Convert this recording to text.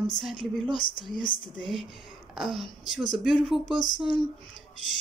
Sadly, we lost her yesterday. She was a beautiful person.